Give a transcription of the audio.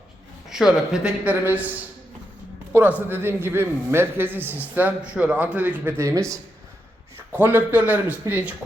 Şöyle peteklerimiz. Burası dediğim gibi merkezi sistem. Şöyle antendeki peteğimiz. Kolektörlerimiz pirinç.